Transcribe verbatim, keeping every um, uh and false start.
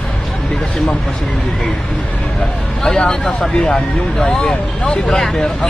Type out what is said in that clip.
Hindi kasi ma'am, kasi hindi kayo tinigilan. Kaya ang sasabihan, yung driver. No, no, Si kuya. driver ang